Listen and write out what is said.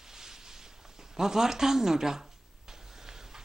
Բա Վարդանն ուր ա։